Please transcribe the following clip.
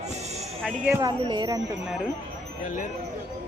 అడిగే వాళ్ళు లేరంటున్నారు.